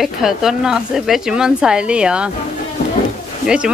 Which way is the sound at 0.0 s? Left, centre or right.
Centre.